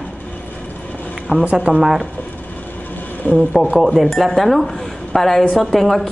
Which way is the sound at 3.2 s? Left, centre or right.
Left.